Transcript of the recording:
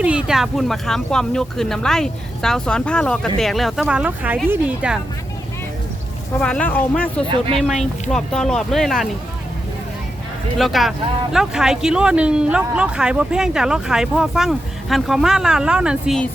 ดีจ้าพุ่นมะขามป้อมยกขึ้นน้ำไหลสาวสอนผ้ารอกระแตกแล้วแต่ว่าเราขายที่ดีจ้า เพราะว่าเราเอามาสดๆใหม่ๆรอบต่อรอบเลยร้านนี้ แล้วก็เราขายกิโลหนึ่งเราขายบ่แพงจ้ะเราขายพ่อฟังหันเขามาร้านเล่านั่น